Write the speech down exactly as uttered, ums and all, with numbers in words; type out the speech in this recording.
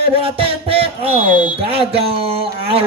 Bola tumpuk. Oh, gagal.